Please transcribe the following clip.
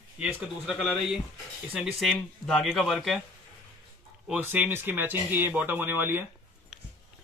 ये इसका दूसरा कलर है, ये इसमें भी सेम धागे का वर्क है और सेम इसकी मैचिंग की ये बॉटम होने वाली है।